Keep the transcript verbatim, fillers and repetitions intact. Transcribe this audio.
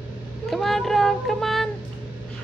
Come on, Rob, come on.